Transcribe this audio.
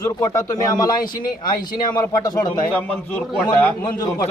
मंजूर कोटा तुम्ही आम्हाला 80ने आम्हाला फाटा सोडताय. तुमचा मंजूर कोटा. मंजूर कोटा.